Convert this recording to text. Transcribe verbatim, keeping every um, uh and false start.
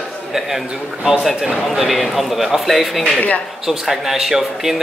En doe ik altijd een andere, weer een andere aflevering. En Ja. soms ga ik naar een show voor kinderen.